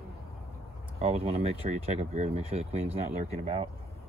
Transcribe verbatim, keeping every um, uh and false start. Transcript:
Always wanna make sure you check up here to make sure the queen's not lurking about.